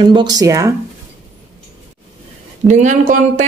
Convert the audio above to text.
Box ya. Dengan konten.